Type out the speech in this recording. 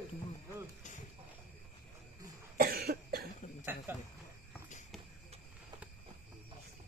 Dua.